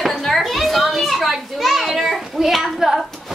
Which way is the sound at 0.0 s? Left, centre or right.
Centre.